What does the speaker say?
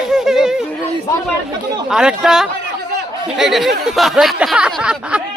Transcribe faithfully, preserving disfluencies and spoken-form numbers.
আরেকটা, আরেকটা।